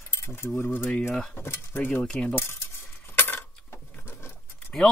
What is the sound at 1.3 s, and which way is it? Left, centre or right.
Cutlery, left.